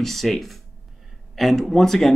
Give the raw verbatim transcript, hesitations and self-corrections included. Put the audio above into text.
Safe. And once again,